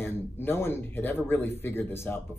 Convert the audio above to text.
And no one had ever really figured this out before.